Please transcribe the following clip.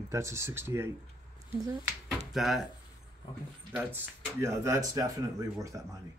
That's a 68. Is it? That, Okay. That's, yeah, that's definitely worth that money.